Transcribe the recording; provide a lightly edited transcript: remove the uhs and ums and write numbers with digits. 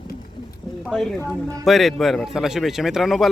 बरं आहेत, बरं बरं, चला शुभेच्छा मित्रांनो.